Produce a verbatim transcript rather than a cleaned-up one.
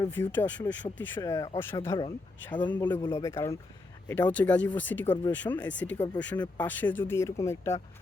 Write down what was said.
ভিউটা আসলে সত্যি অসাধারণ, সাধারণ বলে ভুল হবে, কারণ এটা হচ্ছে গাজীপুর সিটি কর্পোরেশন। এই সিটি কর্পোরেশনের পাশে যদি এরকম একটা